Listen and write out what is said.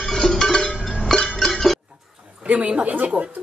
でも今トルコ。